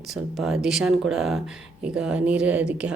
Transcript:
ಸ್ವಲ್ಪ ದಿಶಾನ್ ಕೂಡ ಈಗ ನೀರು ಅದಕ್ಕೆ.